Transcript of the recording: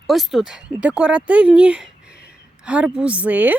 Ось тут декоративні гарбузи.